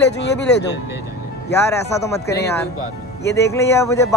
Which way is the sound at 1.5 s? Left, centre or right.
Centre.